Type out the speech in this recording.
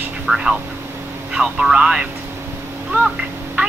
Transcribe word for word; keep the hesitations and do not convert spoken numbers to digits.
For help. Help arrived. Look, I